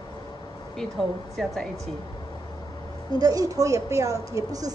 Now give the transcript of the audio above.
芋头加在一起。你的芋头也不要，也不是。